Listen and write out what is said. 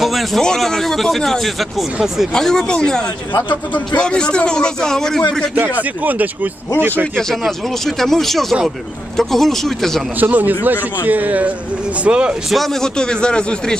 Верховенство права з Конституції, закону. Они выполняют. А то потім Вам не стыдно в глаза говорить брехню? Так, секундочку. Голосуйте за нас, голосуйте, ми все зробимо. Тільки голосуйте за нас. Шановні, значить, Слава з вами готові зараз зустрітися.